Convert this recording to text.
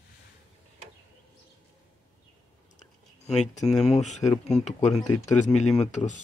Ahí tenemos 0.43 milímetros.